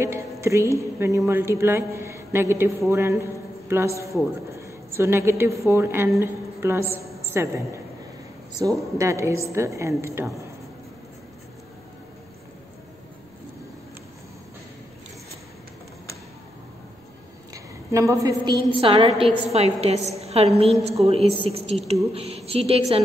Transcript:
3 when you multiply negative 4 and plus 4. So negative 4n plus 7. So that is the nth term. Number 15, Sarah takes 5 tests. Her mean score is 62. She takes